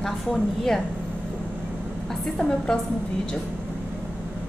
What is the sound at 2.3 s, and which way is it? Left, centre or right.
Speech, centre.